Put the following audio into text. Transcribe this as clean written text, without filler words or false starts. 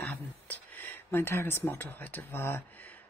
Abend. Mein Tagesmotto heute war: